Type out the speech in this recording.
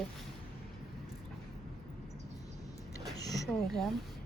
Şöyle.